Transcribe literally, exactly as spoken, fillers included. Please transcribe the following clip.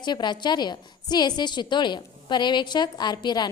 प्राचार्य Shri S S Shitole, पर्यवेक्षक R P Rane.